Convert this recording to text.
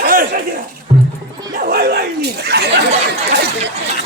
பேசுற? என்ன வாழ் வாழ் நீ?